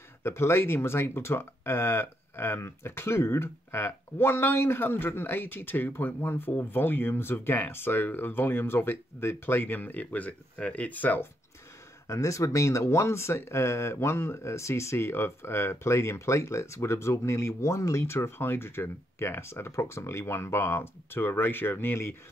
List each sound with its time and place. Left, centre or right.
0.2 s speech: left
12.1 s speech: left